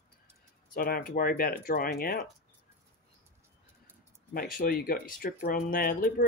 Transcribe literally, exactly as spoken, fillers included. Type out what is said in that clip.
so I don't have to worry about it drying out. Make sure you got your stripper on there liberally.